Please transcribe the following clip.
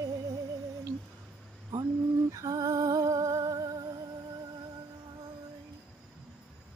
On high.